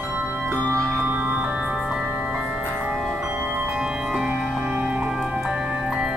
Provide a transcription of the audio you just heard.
(no speech)